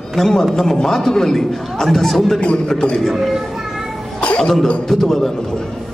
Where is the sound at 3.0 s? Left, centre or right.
Centre.